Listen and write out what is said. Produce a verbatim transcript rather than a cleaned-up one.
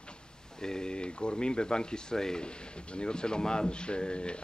גורמים בבנק ישראל. אני רוצה לומר ש...